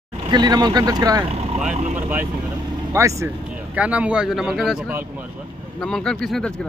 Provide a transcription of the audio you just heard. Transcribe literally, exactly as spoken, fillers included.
के लिए नामांकन दर्ज कराया है? वार्ड नंबर बाईस है मेरा। बाईस से। क्या नाम हुआ जो नामांकन दर्ज? गोपाल कुमार हुआ। नामांकन किसने दर्ज कराया?